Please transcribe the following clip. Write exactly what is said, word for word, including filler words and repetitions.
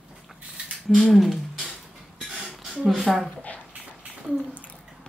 Mm. Brutal. Mm.